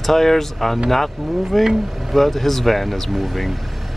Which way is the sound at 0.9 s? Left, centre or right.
Centre.